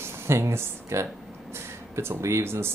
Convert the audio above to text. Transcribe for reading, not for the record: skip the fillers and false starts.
things. Got bits of leaves and